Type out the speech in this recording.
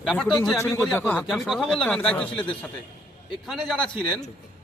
ব্যাপারটা হচ্ছে, আমি বলি আপনাদেরকে, আমি কথা বললাম দায়িত্বশীলদের সাথে, এখানে যারা ছিলেন।